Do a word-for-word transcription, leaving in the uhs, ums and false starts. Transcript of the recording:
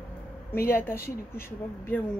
Mais il est attaché, du coup je ne sais pas bien vous.